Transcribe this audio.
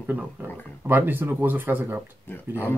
Genau. Ja. Okay. Aber hat nicht so eine große Fresse gehabt. Ja. Wie die.